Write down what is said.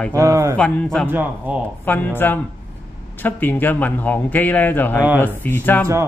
係個分針，分針。出邊嘅民航機咧就係個時針。